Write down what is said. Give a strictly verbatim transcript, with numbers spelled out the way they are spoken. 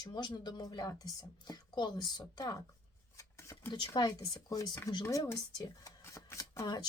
Чи можна домовлятися? Колесо, так. Дочекайтеся якоїсь можливості.